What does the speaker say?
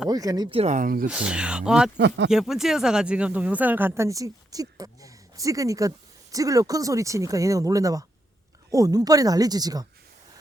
보니까 입질 않는 것도. 아, 예쁜 최 여사가 지금 동영상을 간단히 찍으니까 찍으려고 큰 소리 치니까 얘네가 놀랬나 봐. 눈발이 난리지 지금.